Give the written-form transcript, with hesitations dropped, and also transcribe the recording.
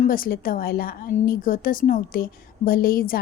बसले तवायला, निघतच नव्हते. भलेही.